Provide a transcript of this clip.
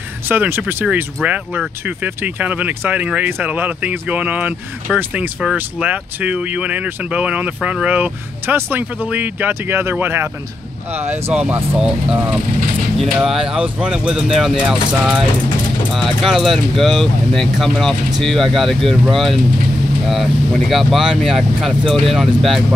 Southern Super Series Rattler 250, kind of an exciting race, had a lot of things going on. First things first, lap two, you and Anderson Bowen on the front row, tussling for the lead, got together. What happened? It's all my fault. You know, I was running with him there on the outside, and I kind of let him go, and then coming off of two, I got a good run. When he got by me, I kind of filled in on his back.